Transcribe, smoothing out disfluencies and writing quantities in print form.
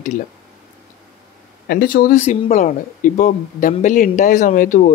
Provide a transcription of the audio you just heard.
എൻ്റെ ചോദ്യം സിമ്പിളാണ്. ഇപ്പോൾ ഡെമ്പലെ ഉണ്ടായ സമയത്ത്.